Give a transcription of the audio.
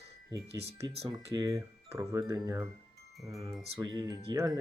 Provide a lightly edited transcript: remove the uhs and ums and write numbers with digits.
Якісь підсумки проведення своєї діяльності.